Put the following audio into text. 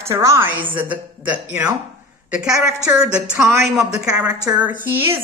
Characterize the character, the time of the character. He is.